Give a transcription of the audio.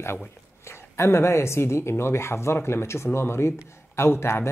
الأول. اما بقى يا سيدي ان هو بيحذرك لما تشوف ان هو مريض أو تعبان.